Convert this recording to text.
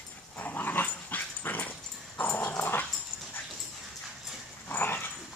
(no speech)